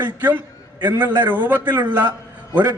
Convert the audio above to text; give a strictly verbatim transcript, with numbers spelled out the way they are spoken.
എന്നുള്ള രൂപത്തിലുള്ള ഒരു.